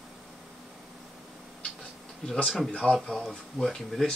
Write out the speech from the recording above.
You know, that's going to be the hard part of working with this.